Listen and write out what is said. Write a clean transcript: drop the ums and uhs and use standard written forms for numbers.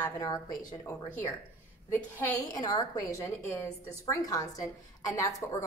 Have in our equation over here. The K in our equation is the spring constant, and that's what we're